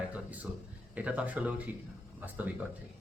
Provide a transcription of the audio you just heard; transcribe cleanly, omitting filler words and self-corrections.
এত কিছু, এটা তো আসলেও ঠিক না বাস্তবিক অর্থে।